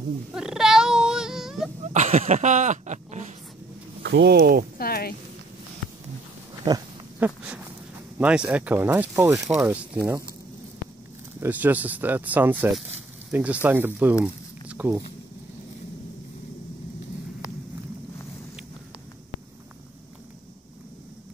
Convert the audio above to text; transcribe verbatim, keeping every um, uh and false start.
Rose! Cool. Sorry. Nice echo. Nice Polish forest, you know. It's just at sunset. Things are starting to bloom. It's cool.